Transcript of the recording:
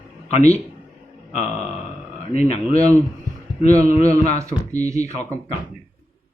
คราวนี้ ในหนังเรื่องล่าสุดที่เขากำกับเนี่ย